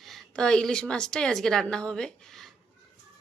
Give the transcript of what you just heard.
তো ইলিশ মাছটাই আজকে রান্না হবে।